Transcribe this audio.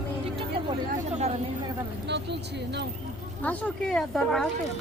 আসো, কে আর দরকার, আসো।